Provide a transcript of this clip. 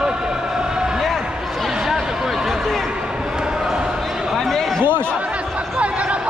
Нет, нельзя такое делать. Поменьше. Гош!